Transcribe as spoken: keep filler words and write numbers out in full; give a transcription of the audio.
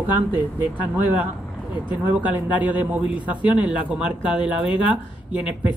De esta nueva, este nuevo calendario de movilizaciones en la comarca de La Vega y en especial.